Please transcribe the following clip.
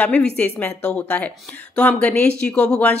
में विशेष महत्व होता है। तो हम गणेश जी को, भगवान